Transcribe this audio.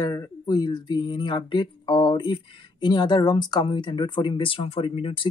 Will be any update or if any other ROMs come with Android 14 based ROM for Redmi Note 6.